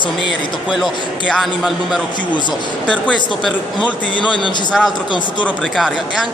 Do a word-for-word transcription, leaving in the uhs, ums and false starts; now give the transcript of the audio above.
Merito, quello che anima il numero chiuso. Per questo per molti di noi non ci sarà altro che un futuro precario e anche